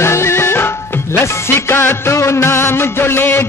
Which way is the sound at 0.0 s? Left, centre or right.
Left.